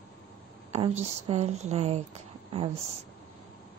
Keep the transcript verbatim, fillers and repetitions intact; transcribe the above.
I just felt like I was